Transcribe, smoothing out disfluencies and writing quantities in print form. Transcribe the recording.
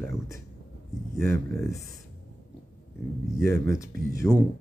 العود، أيام العز، ايامات بيجو.